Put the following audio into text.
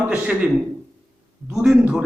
সেদিন দুদিন ধরে।